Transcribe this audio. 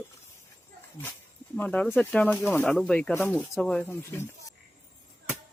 മടാള് സെറ്റാണോ? മടാള് ഉപയോഗിക്കാതെ മൂർച്ച പോയ സംശയം.